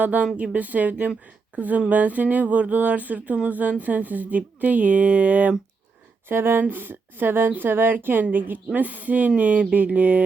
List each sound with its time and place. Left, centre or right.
0.0 s speech: right
6.2 s speech: right
9.4 s a sound: right